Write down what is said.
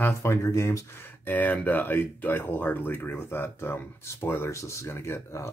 Pathfinder games, and I wholeheartedly agree with that. Spoilers, this is going to get